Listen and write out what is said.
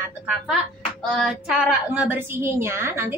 Kakak cara ngebersihinnya nanti.